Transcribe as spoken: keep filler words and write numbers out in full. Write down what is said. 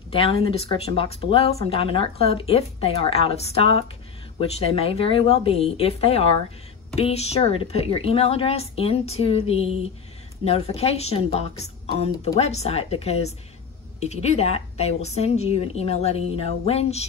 Down in the description box below from Diamond Art Club if they are out of stock, which they may very well be. If they are, be sure to put your email address into the notification box on the website, because if you do that, they will send you an email letting you know when she